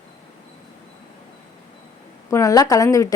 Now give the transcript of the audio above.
இப்போ நல்லா கலந்து விட்டு.